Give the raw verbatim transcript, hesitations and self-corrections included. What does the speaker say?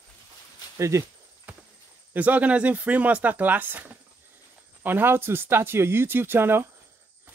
A J is organizing free master class on how to start your YouTube channel.